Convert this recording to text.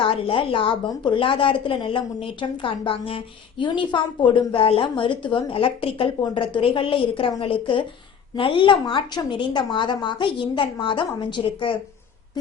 6ல் லாபம், பொருளாதாரத்தில் நல்ல முன்னேற்றம் காண்பாங்க. யூனிஃபார்ம் போடும் வேலை, மருத்துவம், எலக்ட்ரிக்கல் போன்ற துறைகளில் இருக்கிறவங்களுக்கு நல்ல மாற்றம் நிறைந்த மாதமாக இந்த மாதம் அமைஞ்சிருக்கு.